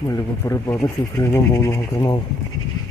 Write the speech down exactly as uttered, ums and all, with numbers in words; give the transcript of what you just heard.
Ми любі передплатники україномовного каналу.